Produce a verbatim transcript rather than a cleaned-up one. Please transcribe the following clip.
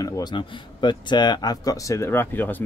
It was now, but uh, I've got to say that Rapido has